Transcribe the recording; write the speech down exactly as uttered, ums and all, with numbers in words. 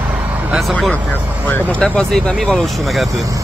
Ez akkor, akkor most ebben az évben mi valósul meg ebből?